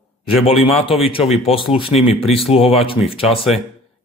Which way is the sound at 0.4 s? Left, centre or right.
Centre.